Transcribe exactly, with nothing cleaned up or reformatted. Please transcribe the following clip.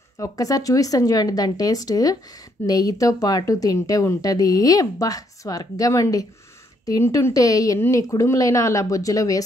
ఒక్కసారి చూపిస్తాను చూడండి దాని టేస్ట్. నెయ్యితో పాటు తింటే ఉంటుంది, అబ్బా స్వర్గం అండి. తింటుంటే ఎన్ని కుడుములైనా అలా బొజ్జులో వేసు.